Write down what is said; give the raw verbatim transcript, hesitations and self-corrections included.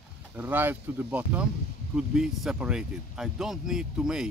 arrive to the bottom could be separated. I don't need to make